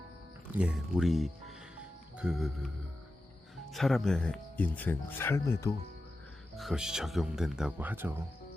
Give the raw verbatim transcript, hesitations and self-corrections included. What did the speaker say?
예, 우리 그 사람의 인생, 삶에도 그것이 적용된다고 하죠.